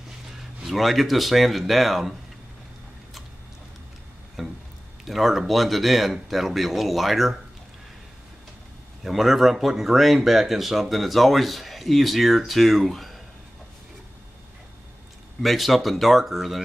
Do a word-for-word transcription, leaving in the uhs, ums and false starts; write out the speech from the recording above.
Is when I get this sanded down, and in order to blend it in, that'll be a little lighter. And whenever I'm putting grain back in something, it's always easier to make something darker than